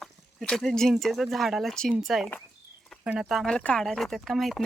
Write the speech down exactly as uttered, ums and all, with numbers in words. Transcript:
इथं ते चिंचेच्या झाडाला चिंच आहेत, पण आता आम्हाला काढायला येतात का माहीत नाही.